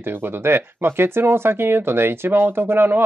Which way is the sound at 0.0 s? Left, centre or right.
Right.